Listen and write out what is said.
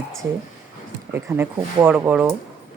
এখানে খুব বড় বড়।